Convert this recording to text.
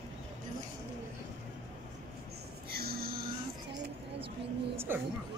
تعجبني.